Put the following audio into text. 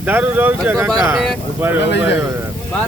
દારૂ રહું છે કાકા, ઉભા રહ્યો, ઉભા રહ્યો.